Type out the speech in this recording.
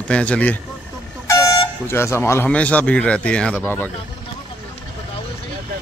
हैं। चलिए कुछ ऐसा माल, हमेशा भीड़ रहती है यहाँ बाबा के।